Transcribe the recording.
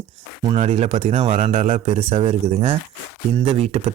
முன்னாடியில் பார்த்தீங்கன்னா வராண்டாலாம் பெருசாகவே இருக்குதுங்க. இந்த வீட்டை பற்றி.